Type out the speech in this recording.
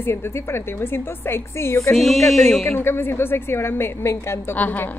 Sientes diferente, yo me siento sexy. Yo casi nunca, te digo que nunca me siento sexy, ahora me encantó. Como que